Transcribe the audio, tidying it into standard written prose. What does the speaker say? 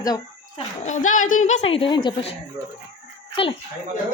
जाऊ. जावा तुम्ही, बसा इथं ह्यांच्यापाशी. चला.